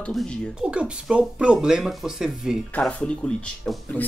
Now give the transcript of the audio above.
Todo dia. Qual que é o principal problema que você vê? Cara, foliculite é o